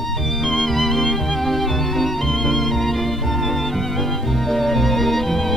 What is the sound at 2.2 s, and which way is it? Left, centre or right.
Music, centre.